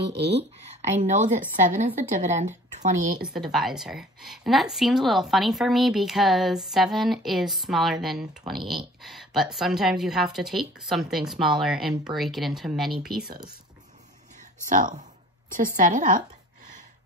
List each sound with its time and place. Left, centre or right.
0.0 s speech: right
1.0 s a woman's voice: right
3.2 s a woman's voice: centre
14.7 s a woman's voice: right